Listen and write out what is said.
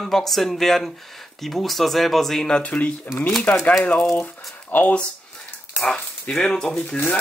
Unboxen werden. Die Booster selber sehen natürlich mega geil aus. Ach, wir werden uns auch nicht lange.